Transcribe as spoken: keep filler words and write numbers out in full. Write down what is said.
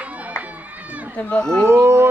Ten byl